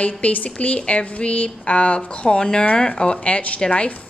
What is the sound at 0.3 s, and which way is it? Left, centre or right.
Speech, left.